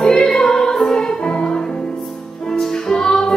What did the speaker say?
Sie war sehr weis und kam.